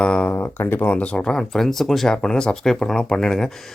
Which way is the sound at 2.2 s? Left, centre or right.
Centre.